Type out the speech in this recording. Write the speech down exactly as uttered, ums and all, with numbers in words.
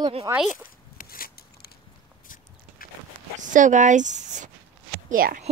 And white. So guys, yeah.